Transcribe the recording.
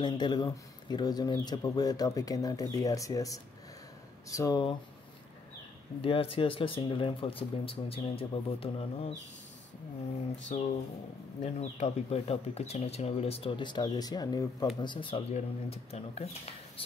In Telugu. ఈరోజు నేను చెప్పబోయే టాపిక్ ఏంటంటే డిఆర్సిఎస్. సో డిఆర్సిఎస్లో single reinforce beams గురించి నేను చెప్పబోతున్నాను. సో నేను topic by topic చిన్న చిన్న వీడియోస్ తోటి స్టార్ట్ చేసి అన్ని ప్రాబ్లమ్స్ సాల్వ్ చేయడం నేను చెప్తాను. ఓకే.